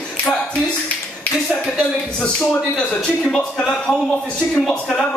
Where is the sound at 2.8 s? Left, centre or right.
Centre.